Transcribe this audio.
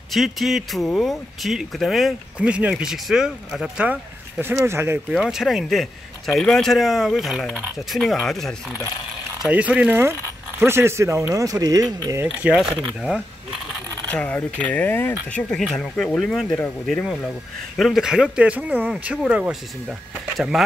GT2, G, 그 다음에 국민신형 B6 아답타 설명도 잘 되어 있고요. 차량인데, 자, 일반 차량하고 달라요. 자, 튜닝을 아주 잘했습니다. 자, 이 소리는 브러시리스 나오는 소리, 예, 기아 소리입니다. 자, 이렇게 쇼크도 굉장히 잘 먹고요. 올리면 내려가고 내리면 올라오고. 여러분들 가격대 성능 최고라고 할 수 있습니다. 자,